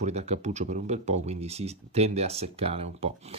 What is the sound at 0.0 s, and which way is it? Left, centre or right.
Speech, centre.